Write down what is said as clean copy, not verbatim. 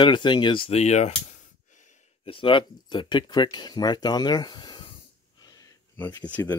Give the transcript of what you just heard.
The other thing is the it's not the Picquic marked on there. I don't know if you can see the